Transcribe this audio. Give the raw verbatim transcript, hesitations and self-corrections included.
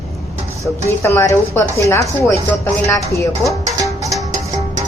તો ઘી તમારે ઉપરથી નાખવું હોય તો તમે નાખી શકો.